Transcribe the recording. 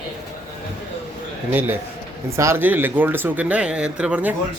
പിന്നെ ഇല്ലേ, ഇത് ഷാർജയില്ലേ ഗോൾഡ് സൂക്കിന്റെ എത്ര പറഞ്ഞ?